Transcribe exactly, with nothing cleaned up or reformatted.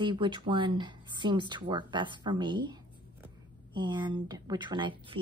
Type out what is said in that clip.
See which one seems to work best for me and which one I feel.